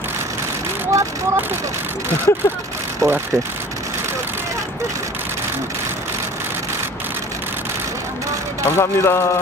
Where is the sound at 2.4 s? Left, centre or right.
Left.